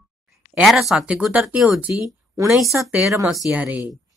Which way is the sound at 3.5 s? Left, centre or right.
Centre.